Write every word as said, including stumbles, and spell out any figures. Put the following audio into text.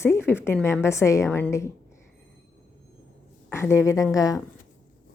Fifteen members అయ్యామండి. అదేవిధంగా.